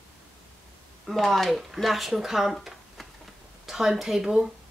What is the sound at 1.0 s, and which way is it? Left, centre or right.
Speech, centre.